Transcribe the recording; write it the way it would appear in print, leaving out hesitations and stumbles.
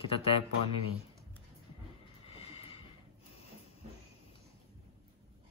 Kita telepon ini.